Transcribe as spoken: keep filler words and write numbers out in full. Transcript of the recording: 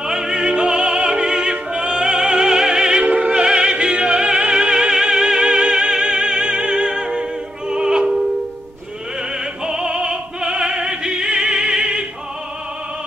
Salda mi fai preghiera ed obbedita.